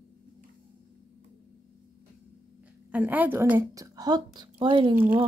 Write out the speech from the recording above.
And add on it hot boiling water.